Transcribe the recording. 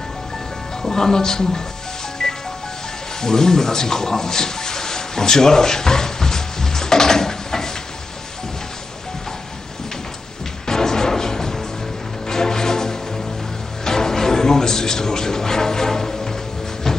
Խոհանոցում։ Ուրեմն գնացինք խոհանոց։ Անցի առաջ։ Հիմա մեզ ցույց տուր որտեղ է։